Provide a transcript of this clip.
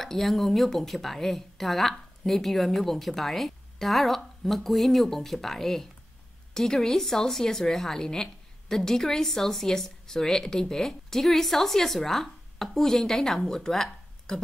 ရန်ကုန်မြို့ပုံဖြစ်ပါတယ်။ဒါကနေပြည်တော်မြို့ပုံဖြစ်ပါတယ်။ဒါကတော့မကွေးမြို့ပုံဖြစ်ပါတယ်။ Degree Celsius ဆိုတဲ့ဟာလေးနဲ့ the degree Celsius ဆိုတဲ့အဓိပ္ပာယ် degree Celsius ဆိုတာအပူချိန်တိုင်းတာမှုအတွက်ကမ္ဘာ